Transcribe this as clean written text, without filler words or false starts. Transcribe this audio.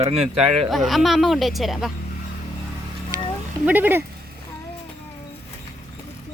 ഇറങ്ങ് താഴെ. അമ്മ കൊണ്ട് വെച്ചുതരാം. വാ, വിട് വിട്.